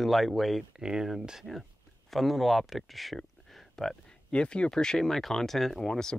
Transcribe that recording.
Lightweight and yeah, fun little optic to shoot. But if you appreciate my content and want to